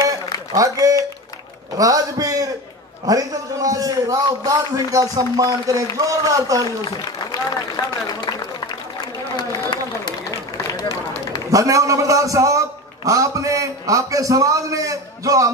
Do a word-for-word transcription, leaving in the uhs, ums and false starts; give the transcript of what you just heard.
आगे राजवीर हरिजन समाज से राव दान सिंह का सम्मान करें जोरदार तालियों से। धन्यवाद नंबरदार साहब, आपने आपके समाज ने जो।